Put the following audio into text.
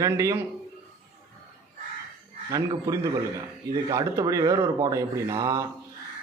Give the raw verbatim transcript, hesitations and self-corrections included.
இரண்டையும் நன்கு புரிந்து கொள்ளுங்கள். இதுக்கு அடுத்தபடி வேறொரு பாடம் எப்படின்னா.